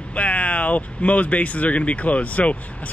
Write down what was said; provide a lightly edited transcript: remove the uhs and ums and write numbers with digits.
Well, most bases are gonna be closed. So